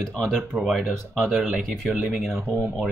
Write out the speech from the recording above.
With other providers, other like if you're living in a home or